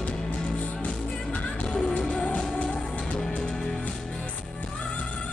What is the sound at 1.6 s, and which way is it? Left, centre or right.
Music, left.